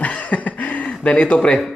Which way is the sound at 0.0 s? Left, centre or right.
Left.